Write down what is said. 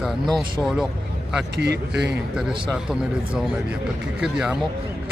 Non solo a chi è interessato nelle zone via, perché crediamo